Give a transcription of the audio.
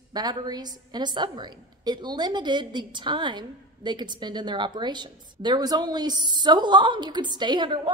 batteries, and a submarine. It limited the time they could spend in their operations. There was only so long you could stay underwater.